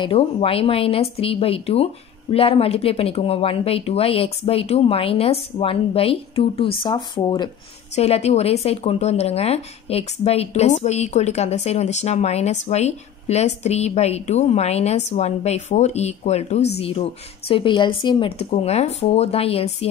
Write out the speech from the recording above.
ஆகிடும். Y minus 3 by 2 உள்ளார multiply பண்ணிக்கோங்க 1 by 2 x by 2 minus 1 by 2 2s are 4. So எல்லாத்தையும் ஒரே சைட் கொண்டு வந்துடுங்க. X by 2 plus y equal to அந்த சைடு வந்துச்சுன்னா minus y plus 3 by 2 minus 1 by 4 equal to 0. So இப்போ எல்சிஎம் எடுத்துக்கோங்க. 4 தான் எல்சிஎம்.